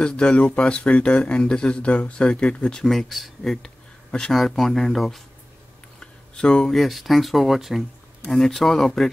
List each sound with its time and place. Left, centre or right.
0.0 s speech: centre
5.9 s speech: centre